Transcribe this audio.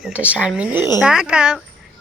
এটা শারমিনী। তাকাও।